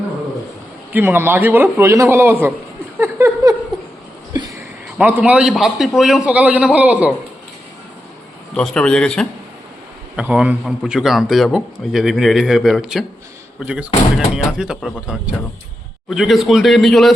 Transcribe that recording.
কি মা কি বলে, প্রয়োজনে ভালোবাসো? মানে তোমার এই ভাতটি প্রয়োজন সকালের জন্য ভালোবাসো। 10টা বেজে গেছে, এখন পুচুকে আনতে যাবো। এই যে রিমি রেডি হয়ে বেরোচ্ছে। পুচুকে স্কুল থেকে নিয়ে আসি, তারপরে কথা হচ্ছে আরও। পুচুকে স্কুল থেকে নিয়ে চলে।